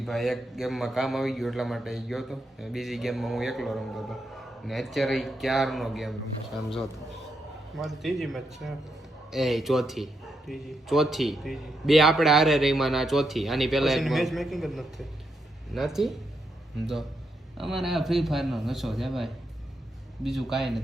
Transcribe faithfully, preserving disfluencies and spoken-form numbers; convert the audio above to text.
ભાઈ એક ગેમમાં કામ આવી ગયું એટલા માટે એ ગયો હતો. બીજી ગેમમાં હું એકલો રમતો હતો ને અત્યારે ઈ ક્યારનો ગેમ રમે છે, આમ જો તો. મારી ત્રીજી મેચ છે. એ ચોથી. ત્રીજી. ચોથી. ત્રીજી. બે આપણે હારે રમ્યા ના ચોથી, આની પહેલા એક મેચ મેકિંગ જ નથી થઈ. નથી. તો અમારે આ ફ્રી ફાયરનો નશો છે ભાઈ, બીજું કાંઈ નથી.